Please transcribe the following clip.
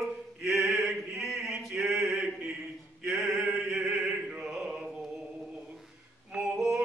երկնից երկնից եւ երկրաւոր։